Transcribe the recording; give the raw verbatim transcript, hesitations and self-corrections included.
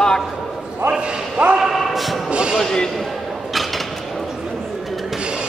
Tak. Odložit.